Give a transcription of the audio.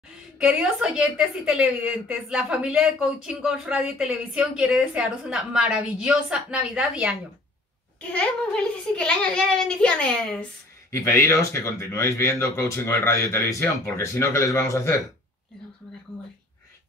Queridos oyentes y televidentes, la familia de Coaching Golf Radio y Televisión quiere desearos una maravillosa Navidad y año. Que seáis muy felices y que el año llene de bendiciones. Y pediros que continuéis viendo Coaching Golf Radio y Televisión, porque si no, ¿qué les vamos a hacer? Les vamos a matar con golf.